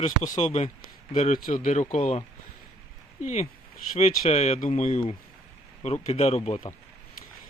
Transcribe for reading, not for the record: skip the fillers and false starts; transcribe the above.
Приспособи цього дирокола. І швидше, я думаю, піде робота.